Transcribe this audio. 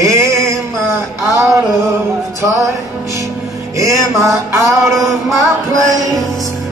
Am I out of touch? Am I out of my place?